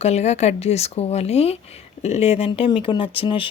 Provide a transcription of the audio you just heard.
ముక్కలుగా కట్ చేసుకోవాలి. లేదంటే మీకు నచ్చిన.